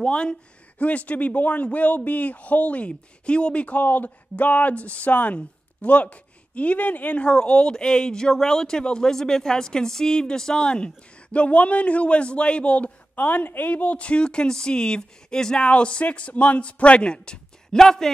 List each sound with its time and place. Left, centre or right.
0.0 s speech: centre